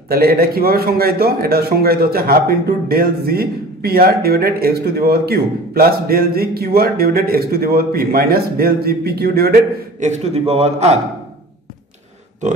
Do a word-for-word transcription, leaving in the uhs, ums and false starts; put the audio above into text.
তাহলে এটা কিভাবে সংজ্ঞায়িত? এটা সংজ্ঞায়িত হচ্ছে half into del G P R divided X to the power Q plus del G Q R divided X to the power P minus del G P Q divided X to the power R. তো।